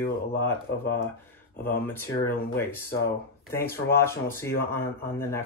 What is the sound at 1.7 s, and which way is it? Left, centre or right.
Speech, centre.